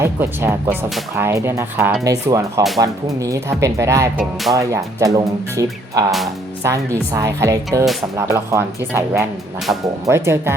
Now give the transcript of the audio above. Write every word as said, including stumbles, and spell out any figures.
ค์กดแชร์กด subscribe ด้วยนะครับ ในส่วนของวันพรุ่งนี้ถ้าเป็นไปได้ผมก็อยากจะลงคลิปอ่าสร้างดีไซน์ character สำหรับละครที่ใส่แว่นนะครับผมไว้เจอกัน